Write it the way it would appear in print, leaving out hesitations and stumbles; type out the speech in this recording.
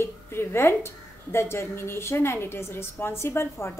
It prevents the germination and it is responsible for